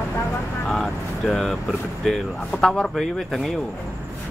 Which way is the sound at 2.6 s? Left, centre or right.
Centre.